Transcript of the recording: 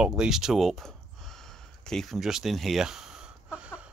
Lock these two up, keep them just in here.